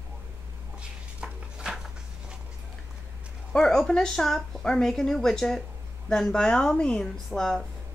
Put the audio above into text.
Or open a shop or make a new widget, then by all means, love.